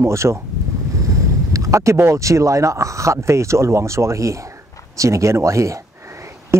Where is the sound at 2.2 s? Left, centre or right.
Right.